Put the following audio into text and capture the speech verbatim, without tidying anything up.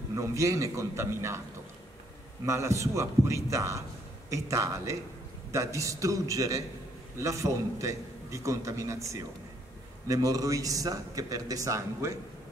Non viene contaminato, ma la sua purità è tale da distruggere la fonte di contaminazione. L'emorroissa che perde sangue.